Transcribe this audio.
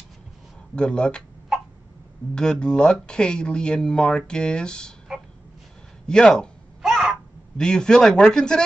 Good luck. Good luck, Kaylee and Marcus. Yo, do you feel like working today?